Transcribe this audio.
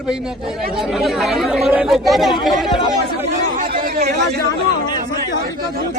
ભાઈને કર્યા છે. પેલા જાણો સત્ય હકીકત શું.